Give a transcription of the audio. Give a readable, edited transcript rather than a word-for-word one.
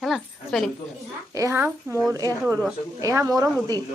ହେଲା ସ୍ପେଲିଂ। ଏହା ମୋର, ଏହା ମୋର ମୁଦି।